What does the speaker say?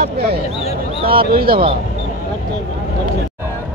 چار ݙوئی دفعہ۔